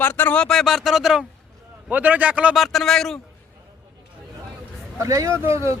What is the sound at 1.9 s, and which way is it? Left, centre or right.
Speech, right.